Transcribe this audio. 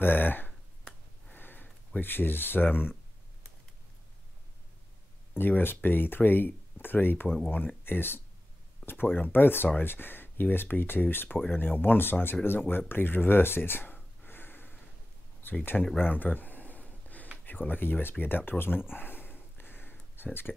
There, which is USB 3.1 is supported on both sides. USB 2 supported only on one side, so if it doesn't work, please reverse it. So you turn it round for if you've got like a USB adapter or something. So let's get